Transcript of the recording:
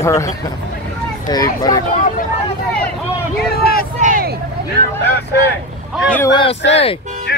All right. Hey, buddy. USA! USA! USA!